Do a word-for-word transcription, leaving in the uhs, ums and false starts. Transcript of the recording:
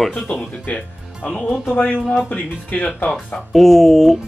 ちょっと思ってて、あのオートバイ用のアプリ見つけちゃったわけさ。おお。